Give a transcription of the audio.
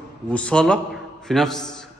وصالة في نفس.